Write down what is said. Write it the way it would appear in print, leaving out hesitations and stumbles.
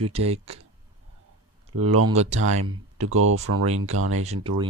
You take longer time to go from reincarnation to